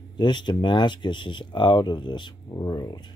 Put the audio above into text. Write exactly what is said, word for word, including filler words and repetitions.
This Damascus is out of this world.